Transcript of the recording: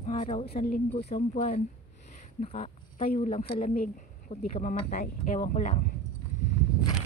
Araw, isang linggo, isang buwan. Nakatayo lang sa lamig. Kung di ka mamatay, ewan ko lang.